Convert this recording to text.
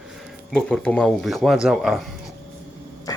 Buchfor pomału wychładzał, a